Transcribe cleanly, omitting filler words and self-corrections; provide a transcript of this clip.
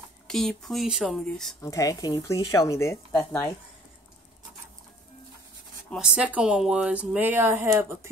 Can you please show me this? Okay, can you please show me this? That's nice. My second one was, may I have a